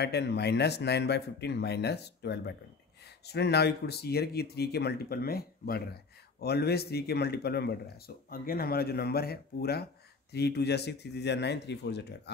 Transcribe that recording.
10 minus 9 by 15 minus 12 by 20। Student, now you could see here कि 3 के multiple में बढ़ रहा है, ऑलवेज 3 के मल्टीपल में बढ़ रहा है। सो अगेन हमारा जो नंबर है पूरा 3 2 जा 6, 3 3 जा 9, 3 4 जा 12।